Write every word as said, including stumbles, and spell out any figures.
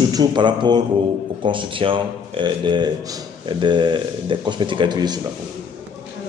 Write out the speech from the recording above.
Surtout par rapport aux, aux constituants des, des, des cosmétiques à utiliser sur la peau.